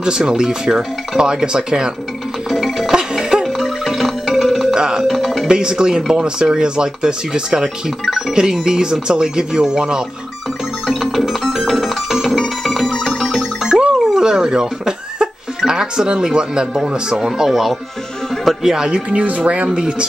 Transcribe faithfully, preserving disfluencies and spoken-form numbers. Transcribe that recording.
Just gonna leave here. Oh, I guess I can't. uh, basically, in bonus areas like this, you just gotta keep hitting these until they give you a one-up. Woo! There we go. I accidentally went in that bonus zone. Oh well. But yeah, you can use Rambi.